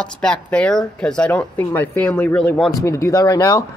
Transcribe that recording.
Back there, because I don't think my family really wants me to do that right now.